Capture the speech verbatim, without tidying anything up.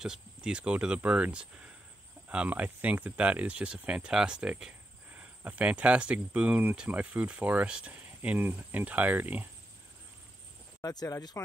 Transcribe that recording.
Just these go to the birds. Um, I think that that is just a fantastic, a fantastic boon to my food forest in entirety. That's it. I just want